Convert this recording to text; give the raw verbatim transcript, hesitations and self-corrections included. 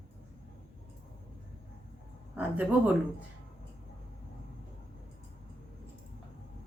আর দেবো হলুদ।